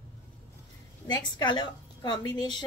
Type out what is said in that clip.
Next color combination.